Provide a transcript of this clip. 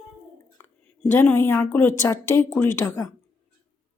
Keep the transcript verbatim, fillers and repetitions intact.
যেন এই আখগুলো চারটেই কুড়ি টাকা।